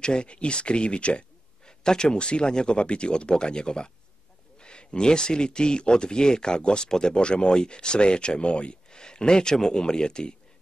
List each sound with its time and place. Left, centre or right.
0.0 s speech: left
1.7 s a sound: left
2.1 s speech: left